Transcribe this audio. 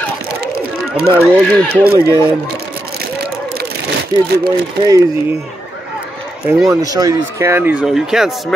I'm at Rosemead Pool again. The kids are going crazy. I wanted to show you these candies though. You can't smell.